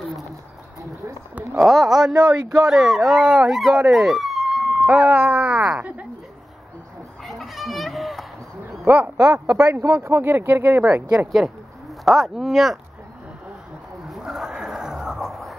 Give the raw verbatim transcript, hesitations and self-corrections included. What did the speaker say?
Oh, oh no, he got it. Oh, he got it. Ah. Oh, oh, oh, Brayden, come on, come on, get it, get it, get it, Brayden, get it, get it. Ah, nya.